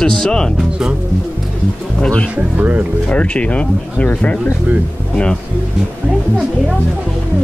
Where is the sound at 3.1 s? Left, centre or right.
Left.